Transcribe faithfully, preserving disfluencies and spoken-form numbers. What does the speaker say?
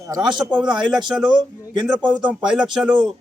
రాష్ట్ర ప్రభుత్వం ఐదు లక్షలు, కేంద్ర ప్రభుత్వం పది లక్షలు.